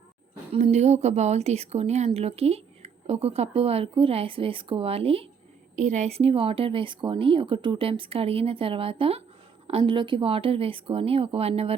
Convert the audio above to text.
ముందుగా ఒక బౌల్ తీసుకొని అందులోకి ఒక కప్పు వరకు రైస్ వేసుకోవాలి. ఈ రైస్ని వాటర్ వేసుకొని ఒక 2 టైమ్స్ కడిగిన తర్వాత అందులోకి వాటర్ వేసుకొని ఒక 1 అవర్.